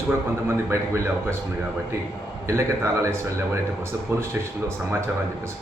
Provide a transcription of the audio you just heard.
కూడా కొంతమంది బయటకు వెళ్ళే అవకాశం ఉంది కాబట్టి ఇళ్ళకి తాళాలు వేసి వెళ్ళే వాళ్ళు ఎట్టి వస్తే పోలీస్ స్టేషన్లో సమాచారం అని చెప్పేసి.